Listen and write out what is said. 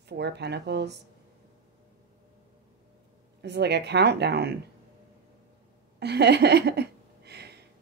Four of Pentacles. This is like a countdown.